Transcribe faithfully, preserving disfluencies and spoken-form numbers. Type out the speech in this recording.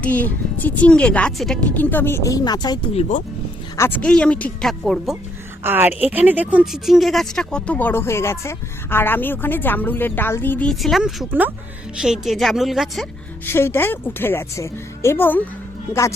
একটি চিচিঙ্গে গাছ, এটাকে কিন্তু আমি এই মাচায় তুলব, আজকেই আমি ঠিকঠাক করব। আর এখানে দেখুন চিচিঙ্গে গাছটা কত বড় হয়ে গেছে। আর আমি ওখানে জামরুলের ডাল দিয়ে দিয়েছিলাম শুকনো, সেই যে জামরুল গাছের সেইটাই উঠে গেছে এবং গাছ।